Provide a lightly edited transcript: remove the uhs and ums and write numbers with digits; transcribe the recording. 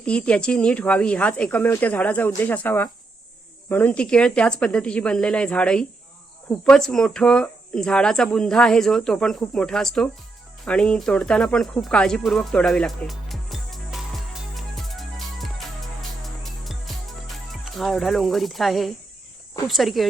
ती त्याची नीट व्हावी हाच एकमेव त्या झाडाचा उद्देश असावा, म्हणून ती केळ त्याच पद्धतीची बनलेलं आहे. झाडही खूपच मोठं, झाडाचा बुंधा आहे जो तो पण खूप मोठा असतो आणि तोडताना पण खूप काळजीपूर्वक तोडावी लागते. हा एवढा लोंगर इथे आहे, खूप सारी केळी.